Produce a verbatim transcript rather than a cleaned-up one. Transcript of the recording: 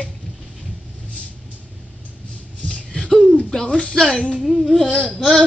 Who gonna sing?